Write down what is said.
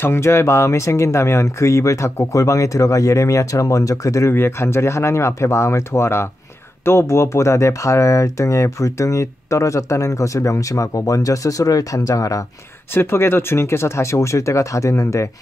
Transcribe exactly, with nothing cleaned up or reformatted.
정죄할 마음이 생긴다면 그 입을 닫고 골방에 들어가 예레미야처럼 먼저 그들을 위해 간절히 하나님 앞에 마음을 토하라. 또 무엇보다 내 발등에 불등이 떨어졌다는 것을 명심하고 먼저 스스로를 단장하라. 슬프게도 주님께서 다시 오실 때가 다 됐는데.